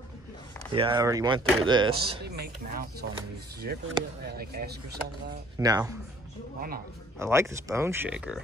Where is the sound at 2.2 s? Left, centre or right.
Right.